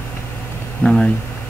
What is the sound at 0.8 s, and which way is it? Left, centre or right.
Speech, centre.